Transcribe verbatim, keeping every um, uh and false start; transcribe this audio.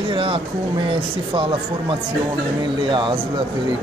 Vedrà come si fa la formazione nelle A S L per il